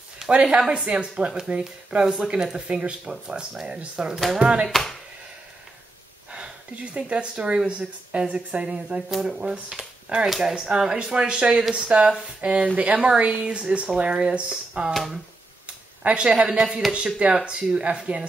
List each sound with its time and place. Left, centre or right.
0.3 s speech: right
4.6 s speech: centre
6.3 s speech: right
9.1 s speech: centre
16.0 s speech: right
16.3 s speech: centre